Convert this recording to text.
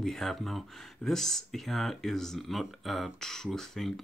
We have now, this here is not a true thing.